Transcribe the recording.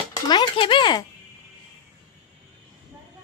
মাহির খেবে?